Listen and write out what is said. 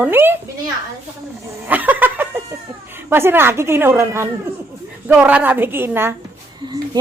Ni? Binayaan siya kanubyo. Basi nangagi kay nauranan. Gauran abi kaina.